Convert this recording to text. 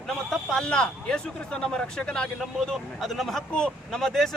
ನಮ್ಮ ತಪ್ಪಲ್ಲ. ಯೇಸು ಕ್ರಿಸ್ತ ನಮ್ಮ ರಕ್ಷಕನಾಗಿ ನಂಬುವುದು ಅದು ನಮ್ಮ ಹಕ್ಕು. ನಮ್ಮ ದೇಶ.